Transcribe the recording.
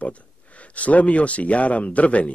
Slomio si jaram drveni.